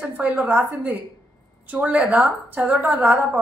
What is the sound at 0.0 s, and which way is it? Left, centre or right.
A woman's voice, centre.